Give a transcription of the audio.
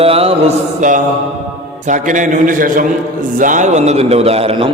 ഗുസ്സ. സാക്കിനെ നൂനിന് ശേഷം സാ വന്നതിന്റെ ഉദാഹരണം.